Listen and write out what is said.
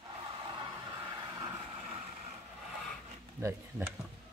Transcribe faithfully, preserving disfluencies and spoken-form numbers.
Đây, đây.